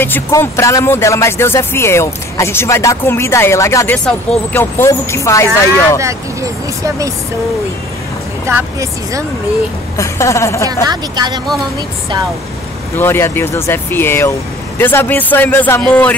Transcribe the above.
Gente comprar na mão dela, mas Deus é fiel. A gente vai dar comida a ela. Agradeça ao povo, que é o povo que faz aí, ó. Que Jesus te abençoe. Eu tava precisando mesmo. Não tinha nada em casa, normalmente sal. Glória a Deus, Deus é fiel. Deus abençoe, meus amores.